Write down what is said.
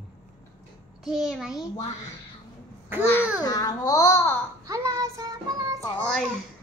เท่ไหม ว้าว คือ ราชาพ่อ พระราชาพระราชา โอ้ย